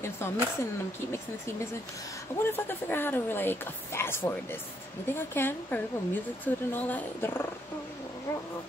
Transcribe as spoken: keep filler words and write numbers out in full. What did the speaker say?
And so I'm mixing and I'm keep mixing and keep mixing. I wonder if I can figure out how to like fast forward this. You think I can? Probably put music to it and all that.